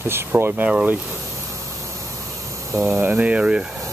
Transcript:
This is primarily an area